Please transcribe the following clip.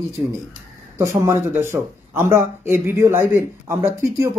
কিছুই নেই। তো সম্মানিত দর্শক, আমরা এই ভিডিও লাইভের আমরা তৃতীয়।